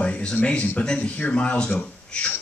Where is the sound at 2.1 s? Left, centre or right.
Left.